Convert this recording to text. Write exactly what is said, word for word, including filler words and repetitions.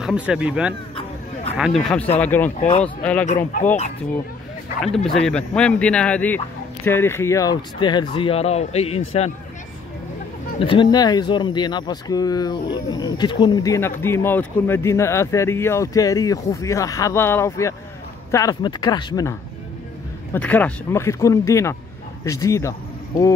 خمسة بيبان، عندهم خمسة la grande porte la grande porte، عندهم بزاف بيبان. المهم المدينة هذه تاريخية وتستاهل زيارة، واي إنسان نتمناه يزور مدينة، parce que كي تكون مدينة قديمة وتكون مدينة أثرية وتاريخ وفيها حضارة وفيها تعرف ما تكرهش منها، ما تكرهش. اما كي تكون مدينة جديدة.